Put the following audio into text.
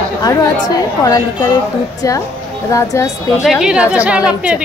আরও আছে কড়া লিকারের দুধ চা, রাজা স্পেশাল, রাজা মালাই চা।